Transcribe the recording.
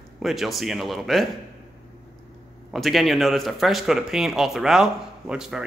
which you'll see in a little bit. Once again, you'll notice a fresh coat of paint all throughout. Looks very